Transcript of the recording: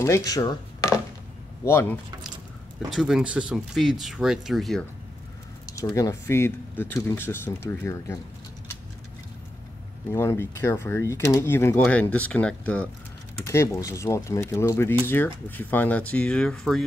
Make sure, one, the tubing system feeds right through here. So we're going to feed the tubing system through here again. You want to be careful here. You can even go ahead and disconnect the cables as well to make it a little bit easier if you find that's easier for you.